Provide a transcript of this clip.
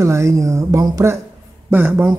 កន្លែងបង់ប្រាក់បាទបង។